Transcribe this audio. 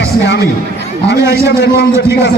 আসছি আমি এসে দেখলাম যে ঠিক আছে।